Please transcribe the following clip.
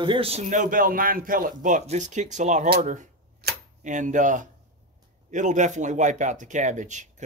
So here's some Nobel 9 pellet buck. This kicks a lot harder, and it'll definitely wipe out the cabbage.